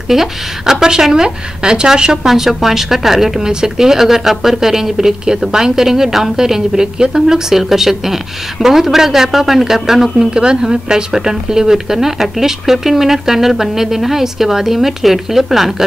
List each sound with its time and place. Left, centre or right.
0.1 s a woman's voice: centre
2.2 s a woman's voice: centre
10.3 s a woman's voice: centre